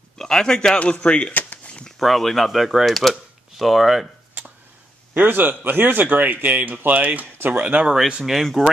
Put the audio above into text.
I think that was pretty, probably not that great, but it's alright. Here's a great game to play. It's another racing game. Great.